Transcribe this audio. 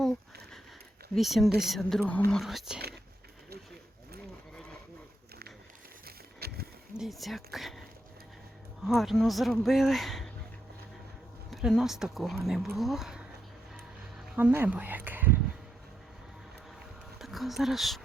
У 82-му році. Дивіться, як гарно зробили. При нас такого не було. А небо яке. Така зараз.